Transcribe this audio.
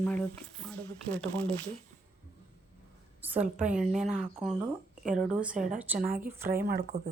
ಮಾಡೋದಕ್ಕೆ ಇಟ್ಕೊಂಡಿದ್ದೆ. ಸ್ವಲ್ಪ ಎಣ್ಣೆನ ಹಾಕ್ಕೊಂಡು ಎರಡೂ ಸೈಡ ಚೆನ್ನಾಗಿ ಫ್ರೈ ಮಾಡ್ಕೋಬೇಕು.